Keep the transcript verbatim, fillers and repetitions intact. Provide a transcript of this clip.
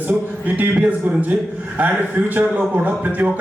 ఈ టీబీఎస్ గురించి. అండ్ ఫ్యూచర్లో కూడా ప్రతి ఒక్క.